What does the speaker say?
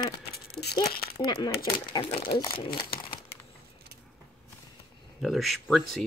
Get that much of evolution. Another Spritzee.